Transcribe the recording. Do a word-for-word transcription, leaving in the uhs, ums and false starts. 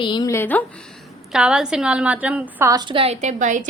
ఏం లేదు. కావాల్సిన వాళ్ళు మాత్రం ఫాస్ట్గా అయితే బై.